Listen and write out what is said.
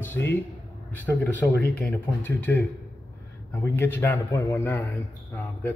See, you still get a solar heat gain of 0.22. Now we can get you down to 0.19. That